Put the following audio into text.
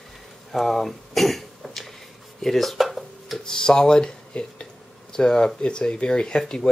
It's solid. It's a very hefty